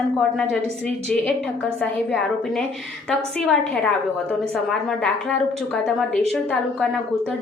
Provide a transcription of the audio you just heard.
કોર્ટના જજ શ્રી જે. એ. ઠક્કર સાહેબે આરોપીને તકસીરવાર ઠેરાવ્યો હતો અને સમાજમાં દાખલારૂપ ચુકાદામાં ડેસર તાલુકાના ગુતર.